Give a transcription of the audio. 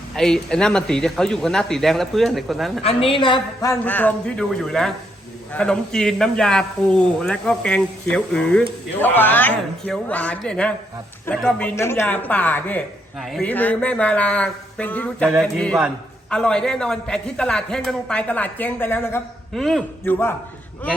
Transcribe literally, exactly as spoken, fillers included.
ไอ้ไอ้นั่นมันสีแดงเขาอยู่คณะสีแดงแล้วเพื่อนไอ้คนนั้นน่ะ อันนี้นะท่านผู้ชมที่ดูอยู่นะ ขนมจีนน้ำยาปูและก็แกงเขียวอือ เขียวหวาน เขียวหวานเนี่ยนะ แล้วก็มีน้ำยาป่าเนี่ย ไหน ฝีมือแม่มาลาเป็นที่รู้จักกันดี เดี๋ยวๆชิมก่อน อร่อยแน่นอน แต่ที่ตลาดแท่งก็ต้องไปตลาดเจ๊งไปแล้วนะครับ อืม อยู่ป่ะ